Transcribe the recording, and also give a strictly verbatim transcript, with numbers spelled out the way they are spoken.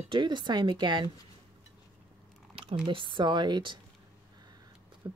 Do the same again on this side.